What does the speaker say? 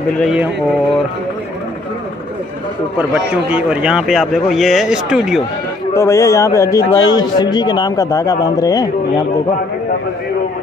मिल रही है और ऊपर बच्चों की। और यहाँ पे आप देखो ये है स्टूडियो। तो भैया यहाँ पे अजीत भाई शिव जी के नाम का धागा बांध रहे हैं, यहाँ पे देखो।